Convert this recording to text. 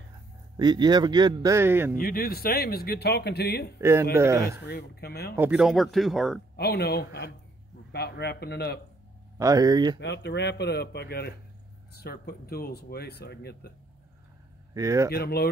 You have a good day, and you do the same. It's good talking to you. And glad you guys were able to come out. Hope you don't work too hard. Oh no, I'm about wrapping it up. I hear you. About to wrap it up. I gotta start putting tools away so I can get them loaded.